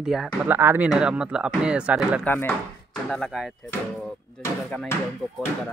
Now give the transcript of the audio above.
दिया है, मतलब आदमी नहीं, मतलब अपने सारे लड़का में चंदा लगाए थे, तो जो जो लड़का नहीं दिया उनको कॉल करा।